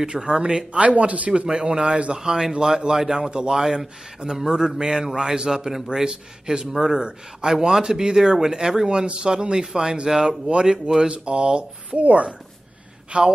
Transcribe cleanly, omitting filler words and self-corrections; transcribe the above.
Future harmony. I want to see with my own eyes the hind lie down with the lion and the murdered man rise up and embrace his murderer. I want to be there when everyone suddenly finds out what it was all for. How